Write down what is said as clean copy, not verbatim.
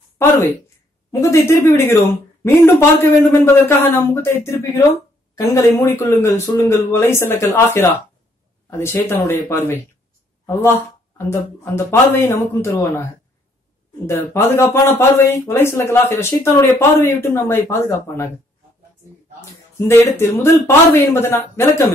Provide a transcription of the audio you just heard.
பார்வை. முகத்தை திருப்பி விடுகிறோம். மீண்டும் பார்க்க வேண்டும் என்பதற்காக நாம் முகத்தை திருப்புகிறோம். கண்களை மூடிக்கொள்ளுங்கள், சொல்லுங்கள் வலை செல்லக்கல் ஆஹிரா. அது ஷைத்தானுடைய பார்வை. அல்லாஹ் அந்த பார்வையை நமக்கும் தருவானாக. இந்த பாதுகாப்பான பார்வையை வலை செல்லக்கல் ஆஹிரா, ஷைத்தானுடைய பார்வையை விட்டு நம்மை பாதுகாப்பானாக. இந்த இடத்தில் முதல் பார்வை என்பது விளக்கம்.